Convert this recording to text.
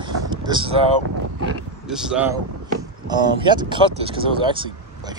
This is out. This is out. He had to cut this because it was actually like